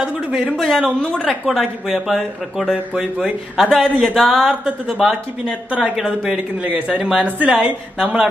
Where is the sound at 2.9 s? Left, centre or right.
Right.